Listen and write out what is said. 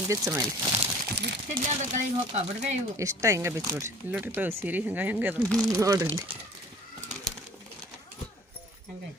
ಬಿಚ್ಚ ಮೇಲೆ. ಬಿತ್ತಿದ್ಲ ಗಳಿಗೆ ಹೋಕ್ಕ ಬಿಡ್ಬೇ ಇವು. ಇಷ್ಟ ಹಿಂಗೆ ಬಿಚ್ಚಿಬಿಡ್ರಿ. ಇಲ್ಲಿ ನೋಡ್ರಿಪ್ಪ, ಇವು ಸೀರೆ ಹಂಗೆ ಹೆಂಗೆ ಅದ ನೋಡ್ರಿ ಇಲ್ಲಿ. ಹಂಗೈತಿ.